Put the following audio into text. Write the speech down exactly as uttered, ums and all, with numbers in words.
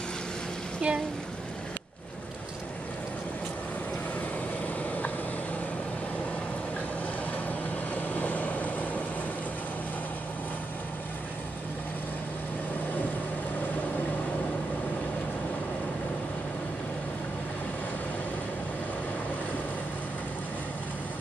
Yay.